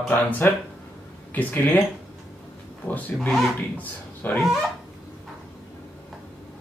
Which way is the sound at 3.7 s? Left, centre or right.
Left.